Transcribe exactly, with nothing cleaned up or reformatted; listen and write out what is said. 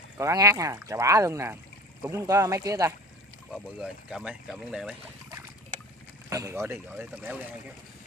Còn cá ngát nè, chà bá luôn nè. Cũng có mấy ký ta. Quá bự rồi, cầm đi, cầm con đèn đi. Cầm mình gọi đi, gọi đi, tao méo ra cái.